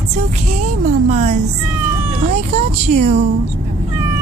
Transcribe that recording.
It's okay, mamas. I got you.